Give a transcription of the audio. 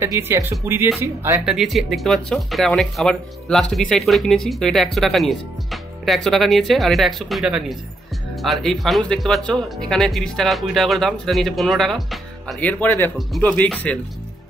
একটা দিয়েছি 120 দিয়েছি, আর একটা দিয়েছি দেখতে পাচ্ছ এটা অনেক আবার লাস্টে ডিসাইড করে কিনেছি, তো এটা 100 টাকা নিয়েছে, এটা 100 টাকা নিয়েছে, আর এটা 120 টাকা নিয়েছে। আর এই ফানুস দেখতে পাচ্ছ এখানে 30 টাকা 20 টাকা করে দাম, সেটা নিয়েছে 15 টাকা। আর এরপরে দেখো দুটো বিগ সেল।